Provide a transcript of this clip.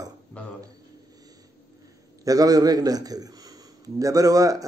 لەگەڵی ڕێک ناکەوێت. لەبەرەوە.